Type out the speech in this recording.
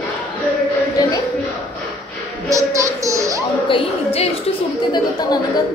ಅವ್ನ ಕೈ ನಿಜ ಎಷ್ಟು ಸುಡ್ತಿದೆ ಗೊತ್ತಾ ನನಗಂತೂ.